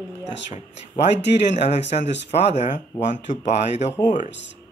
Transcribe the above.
That's right. Why didn't Alexander's father want to buy the horse?